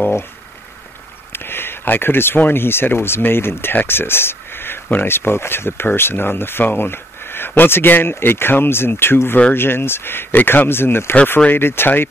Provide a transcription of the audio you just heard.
I could have sworn he said it was made in Texas when I spoke to the person on the phone. Once again, it comes in two versions. It comes in the perforated type.